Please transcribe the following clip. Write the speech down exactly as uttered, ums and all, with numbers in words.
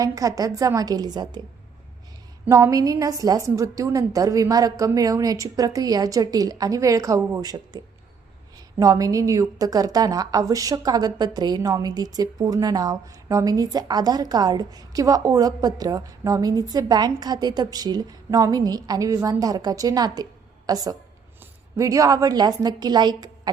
Bank खात्यात जमा केली जाते. नॉमिनी नसल्यास मृत्यूनंतर विमा रक्कम मिळवण्याची प्रक्रिया जटिल आणि वेळखाऊ होऊ शकते. नॉमिनी नियुक्त करताना आवश्यक कागदपत्रे: नॉमिनीचे पूर्ण नाव, नॉमिनीचे आधार कार्ड किंवा ओळखपत्र, नॉमिनीचे बँक खाते तपशील, नॉमिनी आणि विमाधारकाचे नाते. असं. व्हिडिओ आवडल्यास नक्की लाईक.